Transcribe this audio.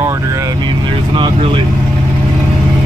Order. I mean, there's not really.